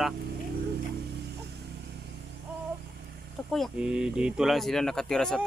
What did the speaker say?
Ito, kuya. Eh, dito lang sila nakatira sa